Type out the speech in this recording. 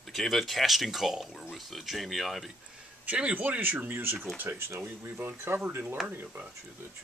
The KVET Casting Call. We're with Jamie Ivey. Jamie, what is your musical taste? Now, we've uncovered in learning about you that